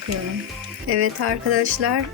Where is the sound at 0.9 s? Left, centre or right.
Right.